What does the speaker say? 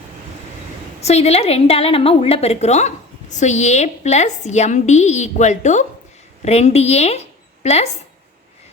So இதில் ரெண்டால் நம்ம உள்ளே பெருக்கிறோம். So A plus MD equal to 2A plus.